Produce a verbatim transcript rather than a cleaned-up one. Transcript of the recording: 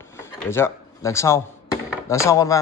Được chưa? Đằng sau, đằng sau con vang.